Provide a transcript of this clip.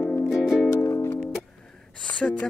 Setiap.